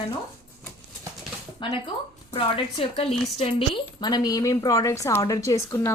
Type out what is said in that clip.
మనకు ప్రోడక్ట్స్ యొక్క లిస్ట్ అండి. మనం ఏమేం ప్రోడక్ట్స్ ఆర్డర్ చేసుకున్నాం.